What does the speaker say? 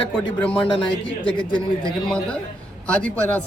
కోటి బ్రహ్మాండ నాయకి జగజ్జనని జగన్మాత ఆదిపరాశ.